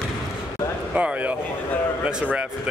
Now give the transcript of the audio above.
All right, y'all. That's a wrap for.